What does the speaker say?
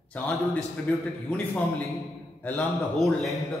Charge will be distributed uniformly along the whole length.